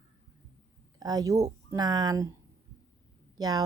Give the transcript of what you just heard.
อายุนาน ยาว